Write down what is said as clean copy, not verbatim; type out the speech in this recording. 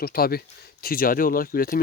Tabi ticari olarak üretim.